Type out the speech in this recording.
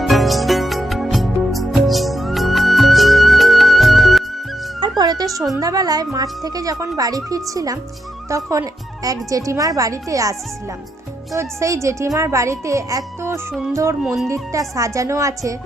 তারপরে তো সন্ধ্যাবেলায় মাঠ থেকে যখন বাড়ি ফিরছিলাম তখন এক জেঠিমার বাড়িতে আসছিলাম। তো সেই জেঠিমার বাড়িতে এত সুন্দর মন্দিরটা সাজানো আছে।